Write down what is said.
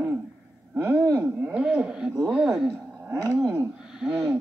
Good.